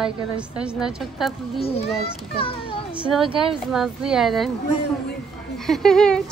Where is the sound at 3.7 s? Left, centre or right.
Centre.